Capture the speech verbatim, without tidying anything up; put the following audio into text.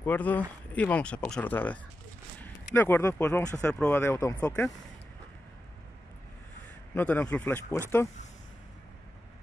Acuerdo, y vamos a pausar otra vez. De acuerdo, pues vamos a hacer prueba de autoenfoque. No tenemos el flash puesto.